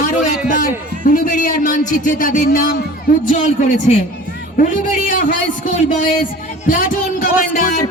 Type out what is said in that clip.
আরো একবার উলুবেড়িয়ার মানচিত্রে তাদের নাম উজ্জ্বল করেছে। Uluberia high school boys platoon commander.